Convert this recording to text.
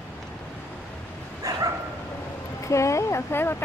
Khế có.